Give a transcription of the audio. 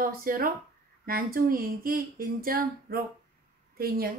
시럽, 난중일기, 인정, 록. Thì những